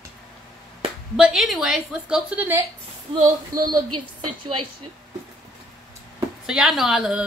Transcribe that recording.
But anyways, let's go to the next little gift situation. So y'all know I love.